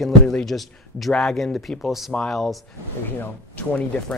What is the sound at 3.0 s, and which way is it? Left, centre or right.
Speech, left.